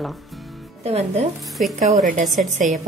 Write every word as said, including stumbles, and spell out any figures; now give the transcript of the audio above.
அடுத்து வந்து குவிக்காக ஒரு டெசர்ட் செய்ய.